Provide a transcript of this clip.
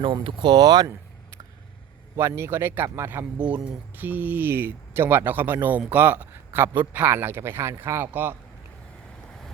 นมทุกคน วันนี้ก็ได้กลับมาทำบุญที่จังหวัดนครพนมก็ขับรถผ่านหลังจากไปทานข้าวก็